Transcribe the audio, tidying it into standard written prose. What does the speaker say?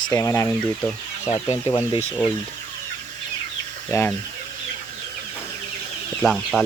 Sistema namin dito sa 21 days old. Yan. Wait lang.